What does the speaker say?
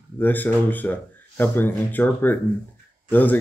This was helping interpret, and those.